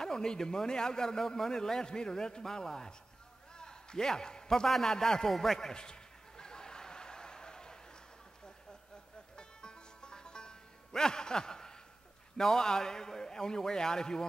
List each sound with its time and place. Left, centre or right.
0.0 s a man's voice: left
3.5 s a sound: left
4.5 s speech: centre
5.8 s chuckle: left
9.4 s music: left
12.4 s a man's voice: centre